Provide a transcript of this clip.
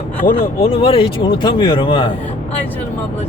Onu var ya hiç unutamıyorum ha. Ay canım ablacığım.